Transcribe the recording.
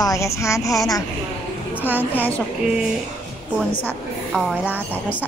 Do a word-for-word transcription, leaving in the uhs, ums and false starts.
內嘅餐廳啊，餐廳屬於半室外啦，但係個室。